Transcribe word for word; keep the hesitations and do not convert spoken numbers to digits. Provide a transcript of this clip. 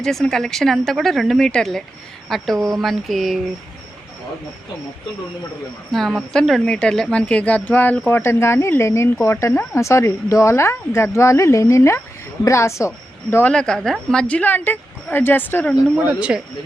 చేసిన కలెక్షన్ అంతా కూడా రెండు మీటర్లే. అటు మనకి మొత్తం మొత్తం రెండు మీటర్లే మేడం. ఆ, మొత్తం రెండు మీటర్లే. మనకి గద్వాల్ కాటన్ కానీ, Lenin cotton, sorry, డోలా, గద్వాలు, లెనిన్, బ్రాసో. డోలా కాదా? మధ్యలో అంటే జస్ట్ రెండు మూడు వచ్చాయి.